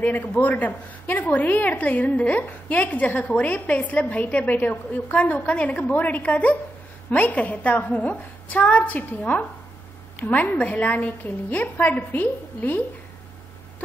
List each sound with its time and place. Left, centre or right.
0.0 s a woman's voice: left